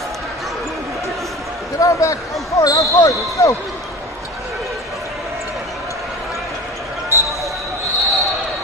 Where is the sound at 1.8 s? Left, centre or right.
Left.